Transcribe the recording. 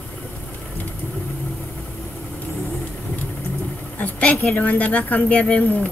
Aspetta che devo andare a cambiare.